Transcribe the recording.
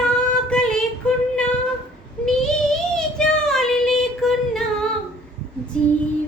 లేకున్నా, నీ జాలి లేకున్నా.